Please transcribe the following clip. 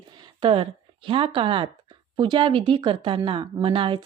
तर ह्या काळात पूजाविधी करताना म्हणायचं.